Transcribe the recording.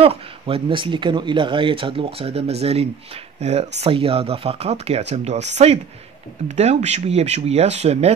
وهاد الناس اللي كانوا إلى غاية هذا الوقت هذا مازالين صياده فقط، كيعتمدوا على الصيد، بداو بشوية بشوية se.